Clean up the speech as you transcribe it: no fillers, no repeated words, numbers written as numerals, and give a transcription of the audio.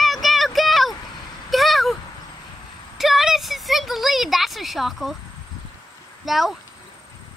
Go, go, go! Go! Thomas is in the lead. That's a shocker. No.